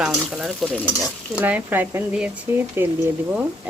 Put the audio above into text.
Brown colour করে নেব। চুলায় ফ্রাই প্যান দিয়েছি, তেল দিয়ে দিব।